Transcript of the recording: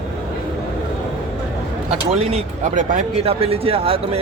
આ ટ્રોલીની આપણે pipe kit આપેલી છે. આ તમે.